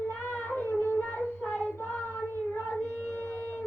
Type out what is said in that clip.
বিল্লাহি মিনাশ শাইতানির রাজিম।